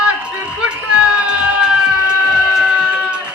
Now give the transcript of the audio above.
चिरकुट.